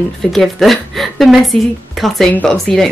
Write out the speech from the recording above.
Forgive the messy cutting, but obviously you don't